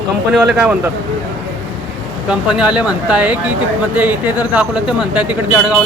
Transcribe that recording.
कंपनीवाले काय म्हणतात? कंपनीवाले म्हणताय की ते इथे जर दाखवलं ते म्हणताय तिकडे जळगाव.